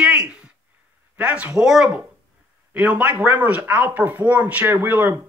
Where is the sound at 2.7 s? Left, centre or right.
Centre.